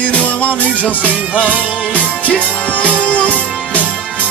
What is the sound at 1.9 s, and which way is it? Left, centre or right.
Music, left.